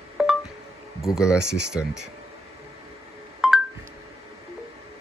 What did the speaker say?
Google Assistant.